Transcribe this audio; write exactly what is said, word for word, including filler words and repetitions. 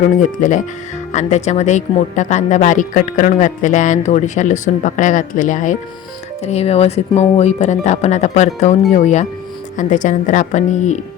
घेतलेलं आहे आणि त्याच्यामध्ये एक मोठा कांदा बारीक कट करून घातलेला आहे आणि थोडीशा लसूण पाकळ्या घातलेल्या आहेत. तर हे व्यवस्थित मऊ होईपर्यंत आपण आता परतवून घेऊया आणि त्याच्यानंतर आपण ही.